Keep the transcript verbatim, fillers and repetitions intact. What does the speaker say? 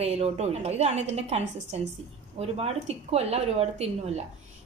ട്രേയിലോട്ട് ഒഴിക്കണ്ടോ. ഇതാണ് ഇതിന്റെ കൺസിസ്റ്റൻസി. ഒരുപാട് തിക്കുമല്ല, ഒരുപാട് തിന്നുമല്ല.